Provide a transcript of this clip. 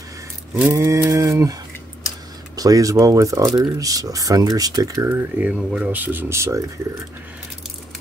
And plays well with others, a Fender sticker, and what else is inside here?